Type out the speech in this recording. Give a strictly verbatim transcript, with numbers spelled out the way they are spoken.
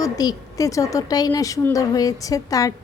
দেখতে যতটাই না সুন্দর হয়েছে, তার।